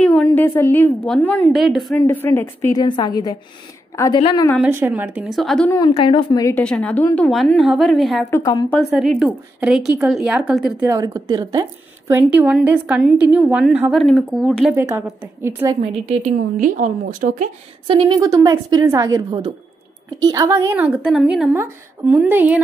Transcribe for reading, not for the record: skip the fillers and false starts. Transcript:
21 ಡೇಸಲ್ಲಿ one one day different different experience ಆಗಿದೆ. ಅದೆಲ್ಲ ನಾನು ಆಮೇಲೆ ಶೇರ್ ಮಾಡ್ತೀನಿ. ಸೊ ಅದೂ ಒಂದು kind of meditation. ಅದು ಒಂದು 1 hour we have to compulsory do. Reiki ಯಾರು ಕಲ್ತಿರ್ತೀರ ಅವ್ರಿಗೆ ಗೊತ್ತಿರುತ್ತೆ. 21 days continue 1 hour ನಿಮಗೆ ಕೂಡಲೇಬೇಕಾಗುತ್ತೆ. It's like meditating only almost, okay? So ನಿಮಗೂ ತುಂಬ ಎಕ್ಸ್ಪೀರಿಯನ್ಸ್ ಆಗಿರ್ಬೋದು. ಅವಾಗ ಏನಾಗುತ್ತೆ ನಮಗೆ, ನಮ್ಮ ಮುಂದೆ ಏನು.